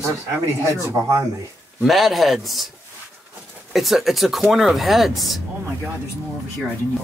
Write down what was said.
How many heads are behind me? Mad heads. It's a corner of heads. Oh my god, there's more over here. I didn't even.